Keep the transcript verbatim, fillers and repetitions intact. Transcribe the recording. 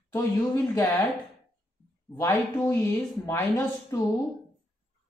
तो you will get y two is minus two.